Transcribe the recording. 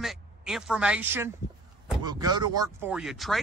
Information. We'll go to work for you. Trade.